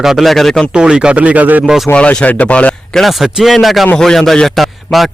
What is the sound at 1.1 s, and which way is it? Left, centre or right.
Speech, right.